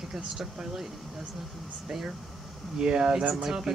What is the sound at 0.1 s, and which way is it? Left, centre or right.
Speech, centre.